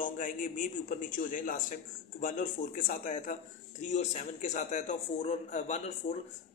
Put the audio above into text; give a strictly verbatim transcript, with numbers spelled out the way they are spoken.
आएंगे, मे भी ऊपर नीचे हो जाए। Last time one और फोर के साथ आया था, थ्री और सेवन के साथ आया था, फोर और वन और फोर।